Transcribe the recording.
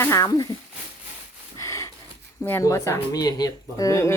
หามแม่นบ่จ้ะ สั่งมีเฮ็ดบ่ เออ